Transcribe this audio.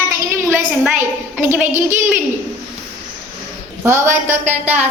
কিনে মুলাইছেন ভাই, আপনি কি বেগিন কিনবেন? হ ভাই, তরকারিটা।